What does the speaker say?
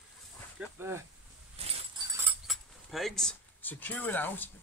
Get the pegs, secure it out.